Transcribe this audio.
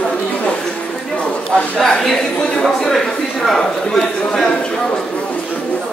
Так, если будете боксировать, последний раунд. Одеваем перчатки.